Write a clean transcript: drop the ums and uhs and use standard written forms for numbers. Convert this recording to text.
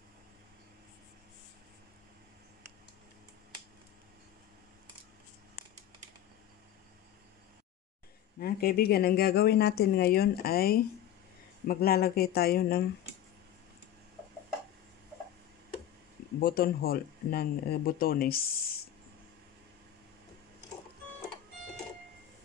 Mga kaibigan, ang gagawin natin ngayon ay maglalagay tayo ng buttonhole ng butones.